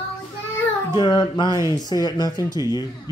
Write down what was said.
Girl, I ain't said nothing to you.